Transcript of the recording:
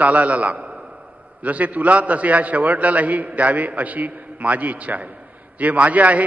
चालायला लाग. जसे तुला तसे ह्या शेवटल्यालाही द्यावे अशी माझी इच्छा आहे. जे माझे आहे.